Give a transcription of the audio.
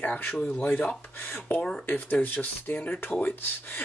Actually light up, or if there's just standard toys.